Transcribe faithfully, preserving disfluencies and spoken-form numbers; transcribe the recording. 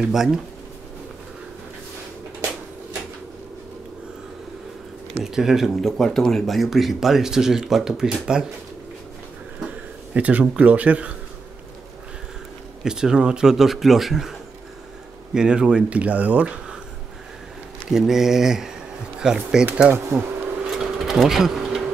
El baño. Este es el segundo cuarto con el baño principal. Este es el cuarto principal. Este es un closet. Estos son otros dos closets. Tiene su ventilador. Tiene carpeta o cosa.